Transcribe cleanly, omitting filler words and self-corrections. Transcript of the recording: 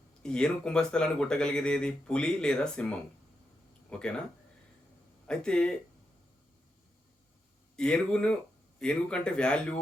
ఈ ఏనుగు కుంభస్థలాన్ని కొట్టగలిగేది ఏది? పులి లేదా సింహం. ఓకేనా? అయితే ఏనుగు కంటే వాల్యూ.